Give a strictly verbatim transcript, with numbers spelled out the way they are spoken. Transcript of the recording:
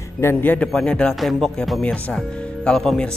Dan dia depannya adalah tembok ya pemirsa. Kalau pemirsa